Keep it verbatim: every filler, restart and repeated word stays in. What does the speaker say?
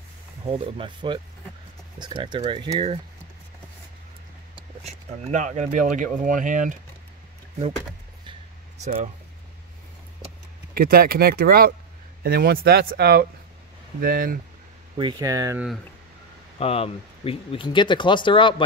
Hold it with my foot. This connector right here, which I'm not gonna be able to get with one hand. Nope. So get that connector out, and then once that's out, then we can um, we, we can get the cluster out by